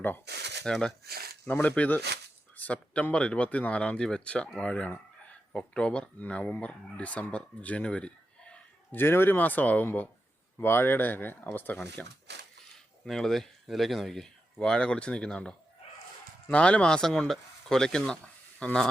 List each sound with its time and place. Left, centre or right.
0.6 s speech: centre
1.5 s speech: left
9.0 s speech: left
10.6 s speech: left
12.0 s speech: centre